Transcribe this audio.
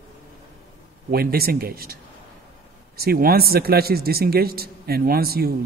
When disengaged. See, once the clutch is disengaged and once you